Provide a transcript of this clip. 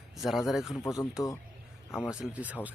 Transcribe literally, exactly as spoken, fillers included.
যারা যারা এখন পর্যন্ত আমার চ্যানেলটি সাবস্ক্রাইব।